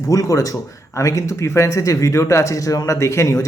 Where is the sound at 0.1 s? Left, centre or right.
Left.